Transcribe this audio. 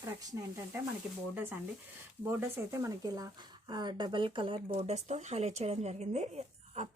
Attraction ఏంటంటే మనకి borders అండి. బోర్డర్స్ అయితే మనకి ఇలా డబల్ కలర్ బోర్డర్స్తో హైలైట్ చేయడం జరిగింది.